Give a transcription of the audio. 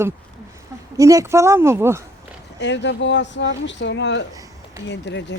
İnek falan mı bu? Evde boğası varmış da ona yedirecek.